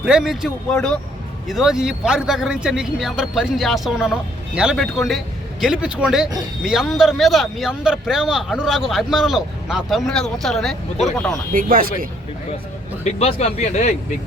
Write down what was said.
ప్రేమించి వాడు ఈరోజు ఈ పార్క్ దగ్గర నుంచే నీకు మీ అందరు పరిచయం చేస్తూ ఉన్నాను. నిలబెట్టుకోండి, గెలిపించుకోండి. మీ అందరి మీద మీ అందరి ప్రేమ, అనురాగం, అభిమానులు నా తమ్ముడి మీద ఉంచాలని కోరుకుంటా ఉన్నా. బిగ్ బాస్కి. బిగ్ బాస్ పంపించండి. బిగ్.